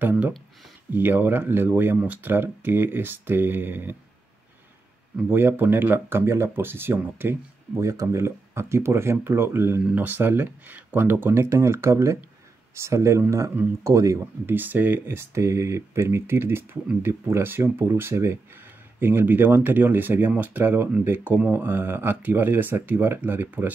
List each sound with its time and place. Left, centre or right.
0.9 s speech: right
5.3 s speech: right
7.7 s speech: right
13.8 s speech: right
14.4 s speech: right
15.1 s speech: right